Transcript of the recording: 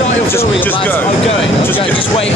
Just go. I'm going. Just wait.